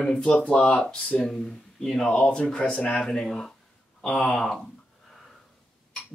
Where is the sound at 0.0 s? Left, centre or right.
Centre.